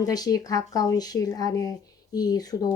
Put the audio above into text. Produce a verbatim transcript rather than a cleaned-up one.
반드시 가까운 시일 안에 이 수도.